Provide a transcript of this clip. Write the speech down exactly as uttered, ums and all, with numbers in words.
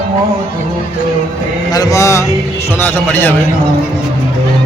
তার মা সোনা সব বাড়ি যাবে।